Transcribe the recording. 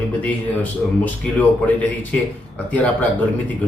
બધી મુશ્કેલીઓ પડી રહી છે. અત્યારે આપણા ગરમીથી.